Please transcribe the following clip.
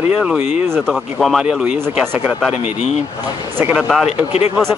Maria Luísa, eu estou aqui com a Maria Luísa, que é a secretária Mirim. Secretária, eu queria que você